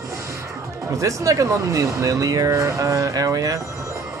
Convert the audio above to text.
Was this like a non-linear area?